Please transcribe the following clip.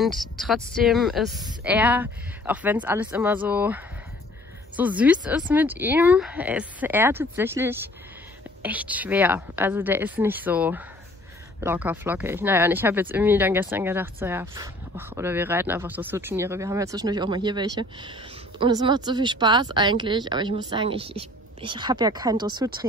Und trotzdem ist er, auch wenn es alles immer so süß ist mit ihm, ist er tatsächlich echt schwer. Also der ist nicht so locker flockig. Naja, und ich habe jetzt irgendwie dann gestern gedacht, so ja, pff, ach, oder wir reiten einfach Dressurturniere. Wir haben ja zwischendurch auch mal hier welche. Und es macht so viel Spaß eigentlich. Aber ich muss sagen, ich habe ja kein Dressurtraining.